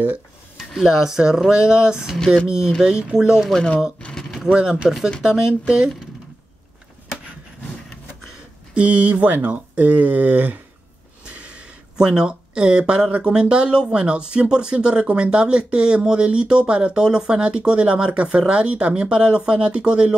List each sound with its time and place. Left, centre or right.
0.6 s speech: centre
2.1 s speech: centre
2.4 s speech: centre
4.0 s a sound: centre
4.5 s speech: centre
8.7 s speech: right